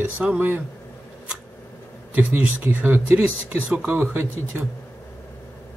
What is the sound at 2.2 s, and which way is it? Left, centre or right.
Speech, right.